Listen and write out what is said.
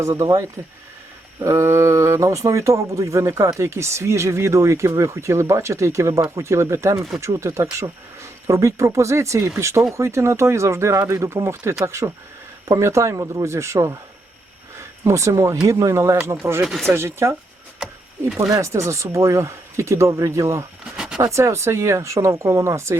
Задавайте. На основі того будуть виникати якісь свіжі відео, які б ви хотіли бачити, які ви хотіли би теми почути. Так що робіть пропозиції, підштовхуйте на то і завжди радий допомогти. Так що пам'ятаймо, друзі, що мусимо гідно і належно прожити це життя і понести за собою тільки добрі діла. А це все є, що навколо нас, це.